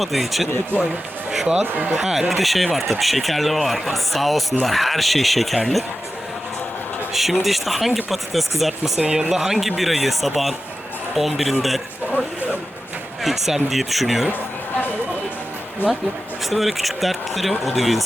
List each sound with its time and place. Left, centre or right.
0.0 s speech: centre
1.3 s speech: centre
1.6 s speech: right
2.0 s speech: centre
2.3 s speech: centre
7.1 s speech: centre
8.8 s speech: centre
12.1 s a sound: left
13.2 s speech: centre
15.8 s speech: left
16.5 s speech: centre